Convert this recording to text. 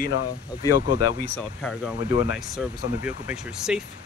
You know, a vehicle that we sell at Paragon, we do a nice service on the vehicle, make sure it's safe.